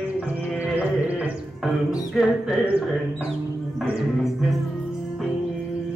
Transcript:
తుంగతరంగే.